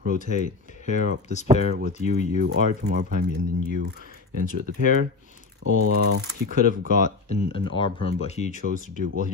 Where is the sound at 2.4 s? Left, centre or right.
Right.